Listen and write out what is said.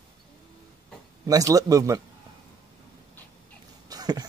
Nice lip movement.